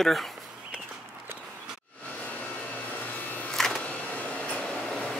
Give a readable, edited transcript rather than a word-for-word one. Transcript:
Later.